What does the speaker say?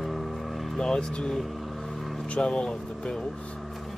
Now let's do the travel of the pedals.